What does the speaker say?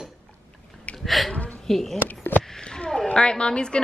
He is. All right, mommy's going